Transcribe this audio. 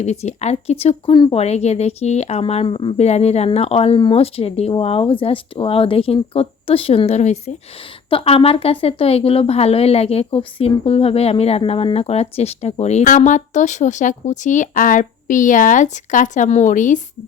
দিচ্ছি। আর কিছুক্ষণ পরে গিয়ে দেখি আমার বিরিয়ানি রান্না almost ready. Wow, just wow, দেখেন কত সুন্দর হয়েছে। তো আমার কাছে তো এগুলো ভালোই লাগে, খুব সিম্পলভাবে আমি রান্নাবান্না করার চেষ্টা করি। আমার তো শসা কুচি আর পেঁয়াজ, কাঁচামরিচ।